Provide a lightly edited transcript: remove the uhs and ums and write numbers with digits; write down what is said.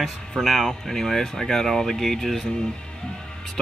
For now, anyways. I got all the gauges and stuff.